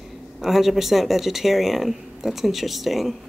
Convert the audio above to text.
100% vegetarian. That's interesting.